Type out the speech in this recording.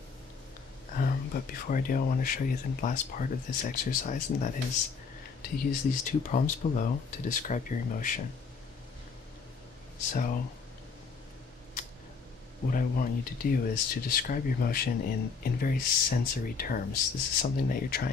But before I do, I want to show you the last part of this exercise, and that is to use these two prompts below to describe your emotion. So, what I want you to do is to describe your emotion in very sensory terms. This is something that you're trying.